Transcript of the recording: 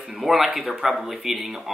More likely they're probably feeding